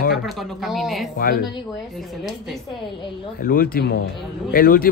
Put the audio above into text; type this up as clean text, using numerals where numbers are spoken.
Para cuando camines. ¿Cuál? Yo no digo ese. El celeste. Él dice el otro. El último. El último.